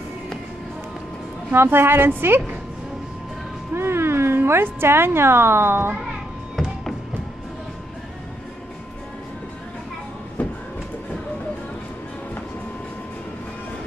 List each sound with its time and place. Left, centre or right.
1.5 s speech: right
3.7 s speech: right